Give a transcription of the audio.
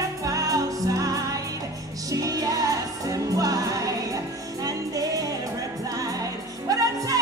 Outside, she asked them why, and they replied, what I